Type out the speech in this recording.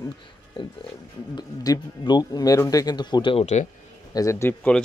Deep blue মেরুনটাই কিন্তু ফুটে ওঠে। এই যে ডিপ করে।